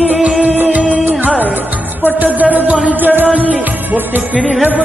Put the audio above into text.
ହାୟ ପଟ ଦର୍ପଣ ଚରଣୀ ମୋଟିକିରି ହେବ।